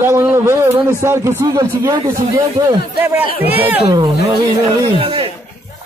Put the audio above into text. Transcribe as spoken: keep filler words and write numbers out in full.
No lo veo. ¿Dónde está el que sigue? El siguiente, el siguiente. De Brasil. Perfecto, no lo vi, no lo vi.